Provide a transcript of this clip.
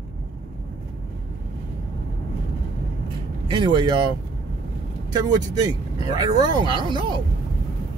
Anyway, y'all, tell me what you think. Right or wrong, I don't know.